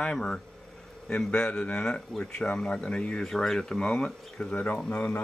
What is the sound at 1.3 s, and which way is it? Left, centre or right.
Speech, centre.